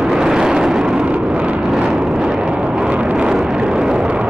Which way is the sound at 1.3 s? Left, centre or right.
Right.